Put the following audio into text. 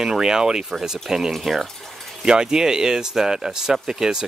InReality for his opinion here. The idea is that a septic is a